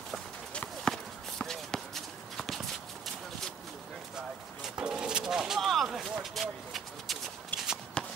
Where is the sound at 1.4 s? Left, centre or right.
Centre.